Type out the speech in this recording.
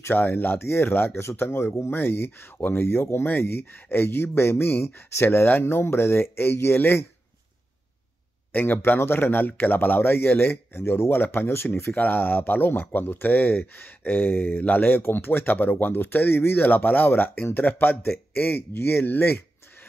En la tierra, que eso está en Oyekun Meyi o en el Yoko Meyi, Ellibemi se le da el nombre de Eyele en el plano terrenal, que la palabra Eyele en Yoruba al español significa la paloma, cuando usted la lee compuesta, pero cuando usted divide la palabra en tres partes, Eyele,